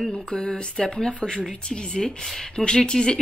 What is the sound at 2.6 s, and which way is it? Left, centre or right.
Speech, centre.